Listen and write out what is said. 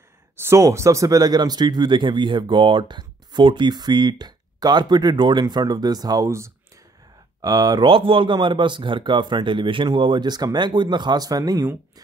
सो सबसे पहले अगर हम स्ट्रीट व्यू देखें, we have got 40 feet carpeted road in front of this house. Rock wall का हमारे पास घर का फ्रंट एलिवेशन हुआ हुआ है, जिसका मैं कोई इतना खास फैन नहीं हूँ।